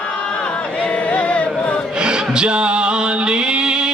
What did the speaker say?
জালি।